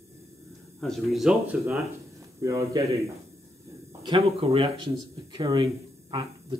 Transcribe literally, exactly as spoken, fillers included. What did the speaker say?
As a result of that, we are getting chemical reactions occurring at the